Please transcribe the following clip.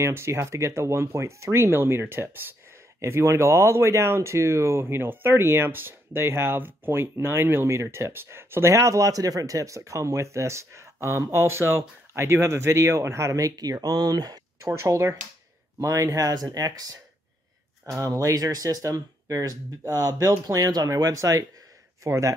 Amps, you have to get the 1.3 millimeter tips. If you want to go all the way down to, 30 amps, they have 0.9 millimeter tips. So they have lots of different tips that come with this. Also, I do have a video on how to make your own torch holder. Mine has an X laser system. There's build plans on my website for that.